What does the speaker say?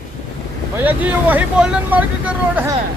भैया जी वही golden market का रोड है।